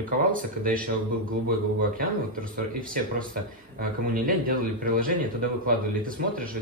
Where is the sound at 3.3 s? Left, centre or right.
Right.